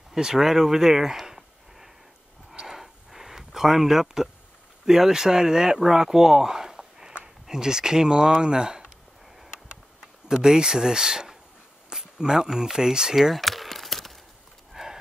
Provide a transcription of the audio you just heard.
It's right over there. Climbed up the other side of that rock wall and just came along the base of this mountain face here.